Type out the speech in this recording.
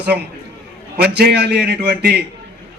కోసం పనిచేయాలి అనేటువంటి.